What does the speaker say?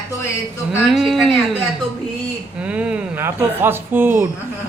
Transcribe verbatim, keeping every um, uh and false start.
এত এর দোকান, সেখানে এত এত ভিড়। হুম, এত ফাস্ট ফুড।